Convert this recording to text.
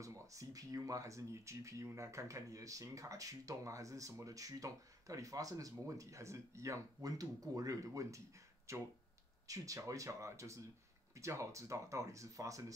什么 CPU 吗？还是你 GPU？那看看你的显卡驱动啊，还是什么的驱动，到底发生了什么问题？还是一样温度过热的问题？就去瞧一瞧啦，就是比较好知道到底是发生了。